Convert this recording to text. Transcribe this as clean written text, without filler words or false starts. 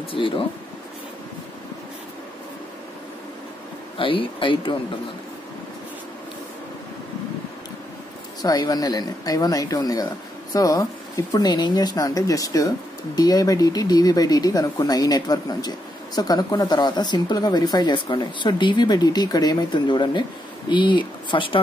0 I2 ఉంటుంది. So I1 లేండి, I1 I2 ఉంది కదా. సో ఇప్పుడు నేనేం చేసిన అంటే just di by dt dv by dt కనుక్కున్నా ఈ నెట్వర్క్ నుంచి. సో కనుక్కున్న తర్వాత సింపుల్గా వెరిఫై చేసుకోండి. So dv by dt ఇక్కడ ఏమైతుంది చూడండి, ఈ ఫస్ట్.